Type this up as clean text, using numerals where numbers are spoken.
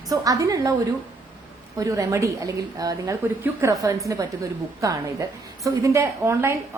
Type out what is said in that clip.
So അതിനുള്ള ഒരു remedy അല്ലെങ്കിൽ നിങ്ങൾക്കൊരു ക്വിക്ക് റെഫറൻസിന് പറ്റുന്ന ഒരു ബുക്കാണ് ഇത്. സോ ഇതിന്റെ ഓൺലൈൻ